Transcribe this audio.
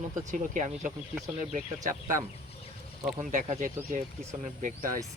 ছিল কি, আমি যখন পিছনের ব্রেকটা চাপতাম তখন দেখা যেত যে পিছনের ব্রেকটা।